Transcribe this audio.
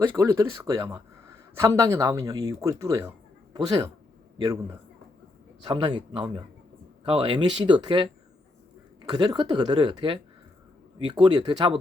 어저께 올려드렸을 거예요, 아마. 3단계 나오면요, 이 윗꼬리 뚫어요. 보세요, 여러분들. 3단계 나오면. 그리고 MACD 어떻게? 그대로, 그때 그대로 어떻게? 윗꼬리 어떻게 잡아.